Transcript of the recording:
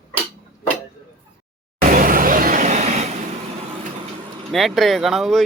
நேற்றைய கனவு.